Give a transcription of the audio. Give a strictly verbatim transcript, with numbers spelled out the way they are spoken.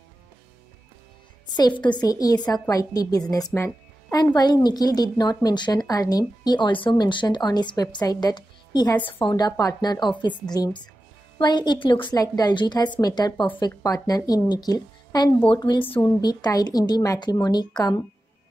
Safe to say he is a quite the businessman. And while Nikhil did not mention her name, he also mentioned on his website that he has found a partner of his dreams. While it looks like Diljit has met her perfect partner in Nikhil and both will soon be tied in the matrimony come.